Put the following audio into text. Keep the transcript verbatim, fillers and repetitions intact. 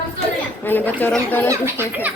અને બચ્ચો રમતો નથી.